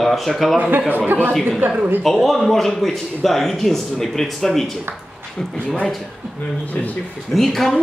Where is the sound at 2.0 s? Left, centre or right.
Centre.